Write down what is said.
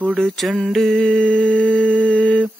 புடுச்செண்டு.